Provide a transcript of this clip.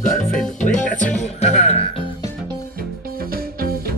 Girlfriend হয়ে গেছে তোর।